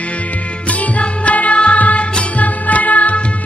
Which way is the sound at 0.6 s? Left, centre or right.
Left.